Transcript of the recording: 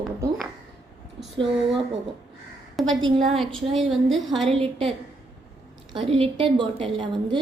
போகட்டும், ஸ்லோவாக போகும். பார்த்தீங்களா, ஆக்சுவலாக இது வந்து அரை லிட்டர் பாட்டிலில் வந்து.